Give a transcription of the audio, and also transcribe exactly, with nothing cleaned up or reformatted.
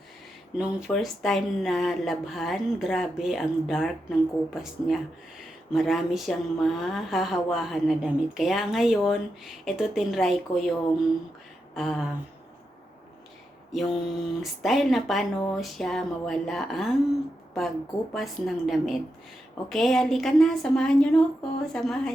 Nung first time na labhan, grabe ang dark ng kupas niya. Marami siyang mahahawahan na damit. Kaya ngayon, ito tinry ko yung uh, yung style na paano siya mawala ang pagkupas ng damit. Okay, halika na, samahan niyo na ako. Samahan.